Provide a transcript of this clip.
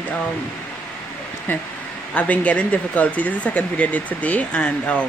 I've been getting difficulty. This is the second video I did today, and